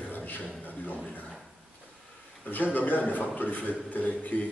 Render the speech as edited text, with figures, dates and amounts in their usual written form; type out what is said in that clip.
La vicenda di Don Minari. La vicenda di Don Minari mi ha fatto riflettere che